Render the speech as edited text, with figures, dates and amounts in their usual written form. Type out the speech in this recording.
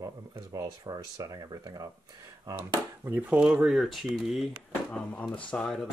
well as far as setting everything up. When you pull over your TV, on the side of